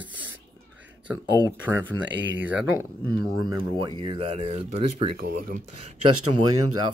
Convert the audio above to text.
It's an old print from the 80s. I don't remember what year that is, but it's pretty cool looking. Justin Williams,